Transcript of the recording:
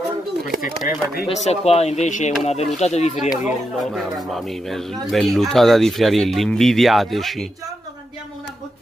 Questa è crema di? Questa qua invece è una vellutata di friariello. Mamma mia, vellutata di friarielli, invidiateci.